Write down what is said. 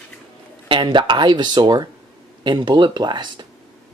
And the Ivysaur in Bullet Blast.